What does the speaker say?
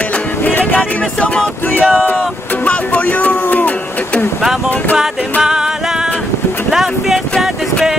Y el Caribe somos tú y yo. Más for you. Vamos Guatemala, la fiesta te espera.